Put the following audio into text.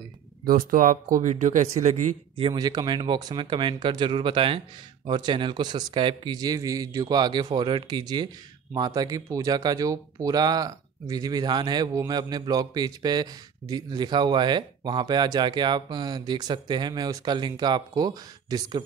दोस्तों, आपको वीडियो कैसी लगी ये मुझे कमेंट बॉक्स में कमेंट कर ज़रूर बताएं और चैनल को सब्सक्राइब कीजिए, वीडियो को आगे फॉरवर्ड कीजिए। माता की पूजा का जो पूरा विधि विधान है वो मैं अपने ब्लॉग पेज पे लिखा हुआ है, वहाँ पे आज जाके आप देख सकते हैं। मैं उसका लिंक आपको डिस्क्रिप्शन।